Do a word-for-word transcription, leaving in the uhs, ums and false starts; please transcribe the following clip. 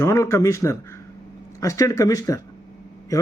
Zonal commissioner, assistant commissioner.